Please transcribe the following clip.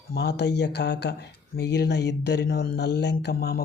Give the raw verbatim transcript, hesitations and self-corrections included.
మాతయ్య కాక మిగిలిన ఇద్దరిలో నల్లెంకమామ.